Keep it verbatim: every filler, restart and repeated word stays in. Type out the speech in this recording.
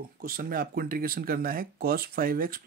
Question में आपको integration करना है cos five x.